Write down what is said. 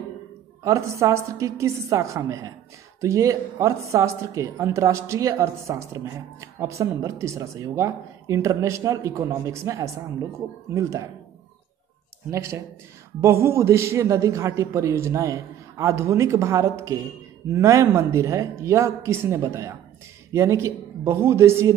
अर्थशास्त्र की किस शाखा में है? तो ये अर्थशास्त्र के अंतर्राष्ट्रीय अर्थशास्त्र में है। ऑप्शन नंबर तीसरा सही होगा, इंटरनेशनल इकोनॉमिक्स में ऐसा हम लोग को मिलता है। नेक्स्ट है, बहुउद्देशीय नदी घाटी परियोजनाएं आधुनिक भारत के नए मंदिर है, यह किसने बताया? यानी कि बहुउद्देशीय।